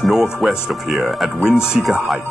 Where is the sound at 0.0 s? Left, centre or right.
Centre.